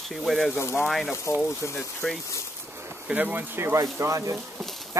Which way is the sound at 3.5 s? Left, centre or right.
Right.